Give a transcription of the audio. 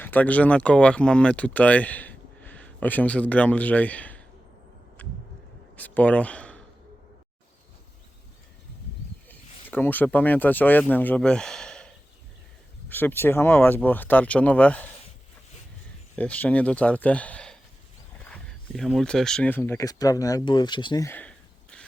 Także na kołach mamy tutaj 800 gram lżej. Sporo. Tylko muszę pamiętać o jednym, żeby szybciej hamować, bo tarcze nowe, jeszcze nie dotarte. I hamulce jeszcze nie są takie sprawne, jak były wcześniej.